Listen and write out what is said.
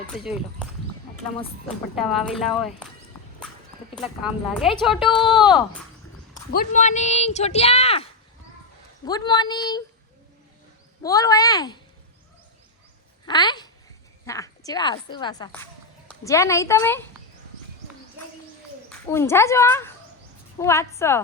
તો જોઈ લો, આટલા મસ્ત પટ્ટા વાવેલા હોય તો કેટલા કામ લાગે. એ છોટું, ગુડ મોર્નિંગ. છોટિયા, ગુડ મોર્નિંગ બોલ. હોય હા હા, જેવા હસુ પાછા જ્યાં નહીં તમે ઊંઝા જો. હું વાત છે.